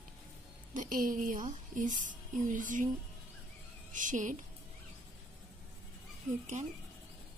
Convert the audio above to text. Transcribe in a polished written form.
The area is using shade. You can.